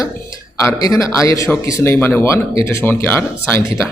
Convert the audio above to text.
আর এখানে আই এর সহগ কিছু নেই মানে 1, এটা সমান কি আর সাইন থিটা।